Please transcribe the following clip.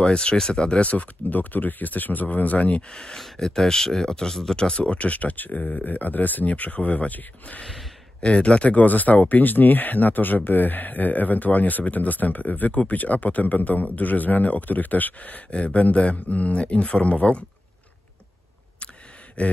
A jest 600 adresów, do których jesteśmy zobowiązani też od czasu do czasu oczyszczać adresy, nie przechowywać ich. Dlatego zostało 5 dni na to, żeby ewentualnie sobie ten dostęp wykupić, a potem będą duże zmiany, o których też będę informował.